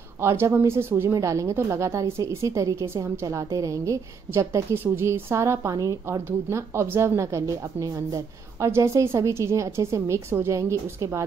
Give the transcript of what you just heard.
और जब हम इसे सूजी में डालेंगे तो लगातार इसे इसी तरीके से हम चलाते रहेंगे जब तक कि सूजी सारा पानी और दूध ना ऑब्जर्व ना कर ले अपने अंदर। और जैसे ही सभी चीज़ें अच्छे से मिक्स हो जाएंगी उसके बाद।